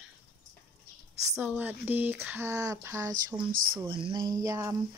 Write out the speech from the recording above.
สวัสดีค่ะ พาชมสวนในยาม